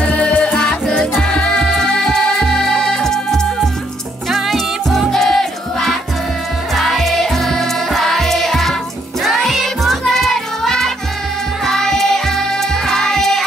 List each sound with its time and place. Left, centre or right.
0.0 s music: left; by 13.4 s centre